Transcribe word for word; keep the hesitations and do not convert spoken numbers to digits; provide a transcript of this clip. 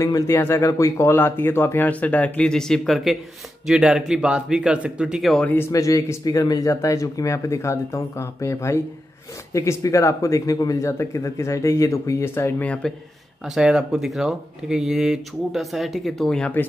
मिलती है। यहाँ से अगर कोई कॉल आती है तो आप यहाँ से डायरेक्टली रिसीव करके जो डायरेक्टली बात भी कर सकते हो, ठीक है। और इसमें जो एक स्पीकर मिल जाता है जो कि मैं यहाँ पे दिखा देता हूँ कहाँ पे है भाई, एक स्पीकर आपको देखने को मिल जाता है, किधर की साइड है, ये देखो ये साइड में यहाँ पे शायद आपको दिख रहा हो, ठीक है, ये छोटा सा है, ठीक है। तो यहाँ पे।